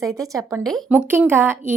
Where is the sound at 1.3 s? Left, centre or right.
Right.